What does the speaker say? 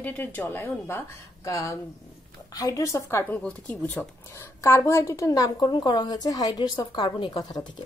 কার্বোহাইড্রেটের জলায়ন বা hydrates of carbon বলতে কি বুঝো? কার্বোহাইড্রেটের নামকরণ করা হয়েছে hydrates of carbon এই কথাটা থেকে।